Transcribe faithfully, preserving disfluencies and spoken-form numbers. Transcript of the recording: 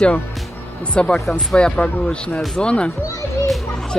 Все, у собак там своя прогулочная зона.